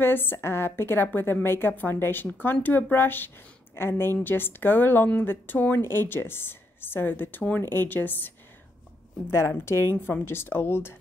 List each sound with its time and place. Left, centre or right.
0.0 s a woman's voice: left
9.3 s speech: left